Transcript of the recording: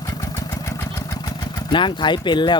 นางไถเป็นแล้ว